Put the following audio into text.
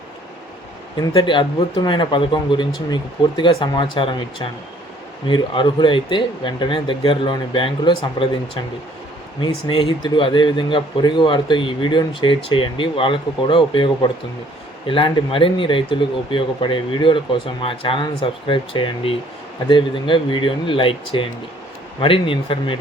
ఇంతటి అద్భుతమైన పథకం గురించి మీకు పూర్తిగా సమాచారం ఇచ్చాను. మీరు అర్హులైతే వెంటనే దగ్గరలోని బ్యాంకులో సంప్రదించండి. మీ స్నేహితులు, అదేవిధంగా పొరుగు వారితో ఈ వీడియోని షేర్ చేయండి, వాళ్ళకు కూడా ఉపయోగపడుతుంది. ఇలాంటి మరిన్ని రైతులకు ఉపయోగపడే వీడియోల కోసం మా ఛానల్ని సబ్స్క్రైబ్ చేయండి. అదేవిధంగా వీడియోని లైక్ చేయండి. మరిన్ని ఇన్ఫర్మేటివ్.